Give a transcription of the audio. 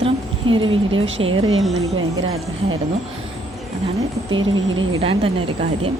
ഈ ഒരു video share ചെയ്യണമെന്ന് എനിക്ക് ഭയങ്കര ആഗ്രഹമായിരുന്നു. അതാണ് ഇപ്പോൾ ഈ ഒരു വീഡിയോ ഇടാൻ തന്നെ ഒരു കാര്യം.